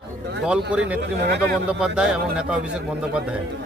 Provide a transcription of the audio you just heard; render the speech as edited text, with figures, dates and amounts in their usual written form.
দল করি নেত্রী মমতা বন্দ্যোপাধ্যায় এবং নেতা অভিষেক বন্দ্যোপাধ্যায়।